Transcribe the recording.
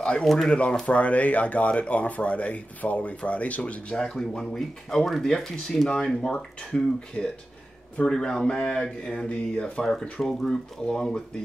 I ordered it on a Friday. I got it on a Friday, the following Friday, so it was exactly 1 week. I ordered the FGC-9 Mark II kit, 30 round mag and the fire control group, along with the